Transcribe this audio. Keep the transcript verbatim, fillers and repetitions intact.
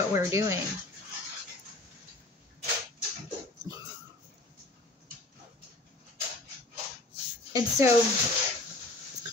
We're doing. And so